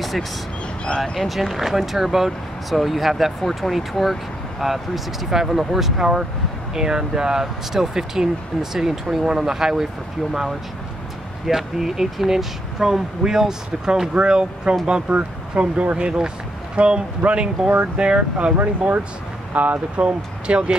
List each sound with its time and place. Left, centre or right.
0.8 s speech: left
1.1 s speech: centre
11.4 s speech: centre; by 18.5 s right
18.6 s speech: right
19.6 s speech: right